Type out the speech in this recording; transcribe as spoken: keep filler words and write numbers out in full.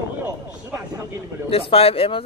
There's five ammos.